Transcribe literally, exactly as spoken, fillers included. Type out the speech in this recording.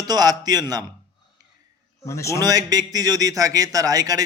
আত্মীয়র নাম। মানে কোনো এক ব্যক্তি যদি থাকে, তার আই কার্ডে।